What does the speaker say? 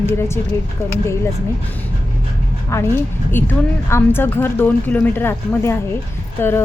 मंदिराची भेट करून देईलच मी. आणि इथून आमचं घर 2 किलोमीटर आतमध्ये आहे. तर.